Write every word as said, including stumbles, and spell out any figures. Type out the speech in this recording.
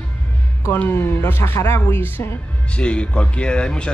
Con los saharauis, ¿eh? Sí, cualquier, hay muchas.